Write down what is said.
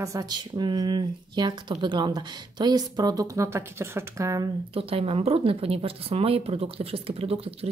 Pokazać, jak to wygląda. To jest produkt, no taki troszeczkę tutaj mam brudny, ponieważ to są moje produkty, wszystkie produkty, które